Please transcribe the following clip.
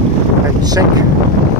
And sink.